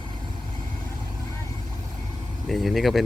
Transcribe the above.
นี่อยู่นี่ก็เป็น